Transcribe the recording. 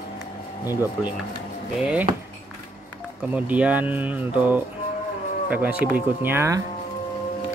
Ini 25. Oke. Kemudian untuk frekuensi berikutnya.